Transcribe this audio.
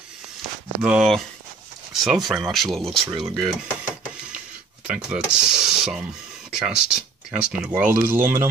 The subframe actually looks really good. I think that's some cast and welded aluminum.